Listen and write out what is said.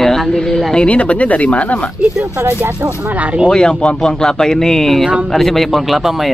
Alhamdulillah. Nah, ini dapatnya dari mana, Mak? Itu kalau jatuh malah lari. Oh, yang pohon-pohon kelapa ini. Ada sih banyak pohon kelapa, Mak ya?